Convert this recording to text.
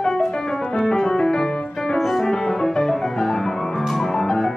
(no speech)